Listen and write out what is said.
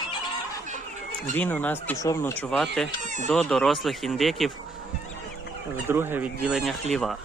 Він у нас пішов ночувати до дорослих індиків в друге відділення хліва.